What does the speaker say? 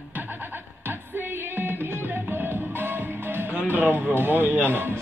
Kan ram mo ɲana.